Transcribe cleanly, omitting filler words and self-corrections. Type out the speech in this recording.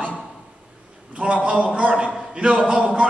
We're talking about Paul McCartney. You know what Paul McCartney